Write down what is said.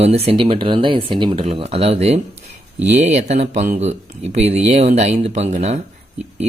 வந்து சென்டிமீட்டர் இருந்தால் இது சென்டிமீட்டர் இருக்கும். அதாவது ஏ எத்தனை பங்கு? இப்போ இது ஏ வந்து 5 பங்குனா.